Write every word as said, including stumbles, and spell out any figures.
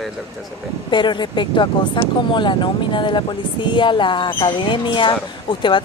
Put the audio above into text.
L U T S P. Pero respecto a cosas como la nómina de la policía, la academia, Claro. Usted va a